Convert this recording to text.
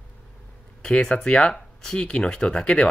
警察や地域の人だけでは。